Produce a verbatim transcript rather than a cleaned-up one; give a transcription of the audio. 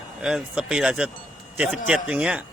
เออ speed อาจจะ เจ็ดสิบเจ็ด อย่างเงี้ย